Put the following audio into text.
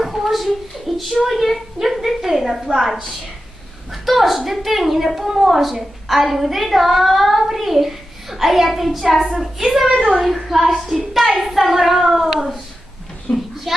Прихожій і чує, як дитина плаче. Хто ж дитині не поможе? А люди добрі. А я тим часом і заведу їх хащі та й заморож.